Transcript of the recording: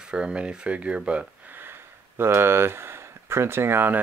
For a minifigure, but the printing on it